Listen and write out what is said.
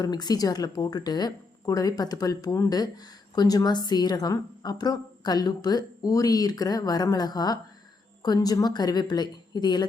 ஒரு மிக்சி ஜாரில் போட்டுட்டு கூடவே 10 பல் பூண்டு, கொஞ்சமாக சீரகம், அப்புறம் கல்லுப்பு, ஊறி இருக்கிற வரமிளகா, கொஞ்சமாக கருவேப்பிலை, இது.